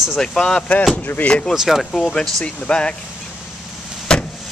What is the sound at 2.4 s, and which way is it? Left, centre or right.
Speech, left.